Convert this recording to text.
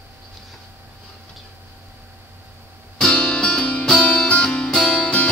(no speech)